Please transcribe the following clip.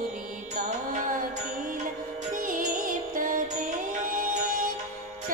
पूरिताखिल दीप्तते।